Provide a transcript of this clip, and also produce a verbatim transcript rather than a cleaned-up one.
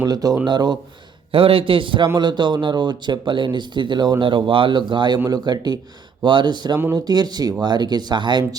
ఉన్నారో, ఎవరైతే శ్రమలతో ఉన్నారో, చెప్పలేని స్థితిలో ఉన్నారో వాళ్ళు గాయములు కట్టి వారి శ్రమను తీర్చి వారికి సహాయం.